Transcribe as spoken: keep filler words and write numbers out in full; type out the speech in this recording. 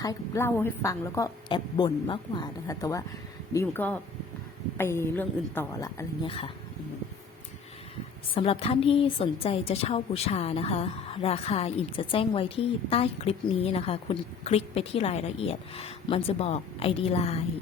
ายๆกับเล่าให้ฟังแล้วก็แอบบ่นมากกว่านะคะ แต่ว่านี่มันก็ ไปเรื่องอื่นต่อละอะไรเงี้ยค่ะ สำหรับท่านที่สนใจจะเช่าบูชานะคะ ราคาอิ่มจะแจ้งไว้ที่ใต้คลิปนี้นะคะ คุณคลิกไปที่รายละเอียด มันจะบอก ไอ ดี ไลน์.